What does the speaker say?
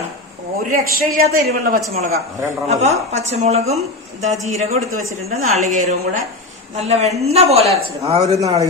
ഒരു രക്ഷയില്ലാത്ത എരിവുള്ള പച്ചമുളകാ. അപ്പൊ പച്ചമുളകും ജീരകം എടുത്ത് വെച്ചിട്ടുണ്ട്, നാളികേരവും കൂടെ നല്ല വെണ്ണ പോലെ അരച്ചെടുക്കും. ആ ഒരു.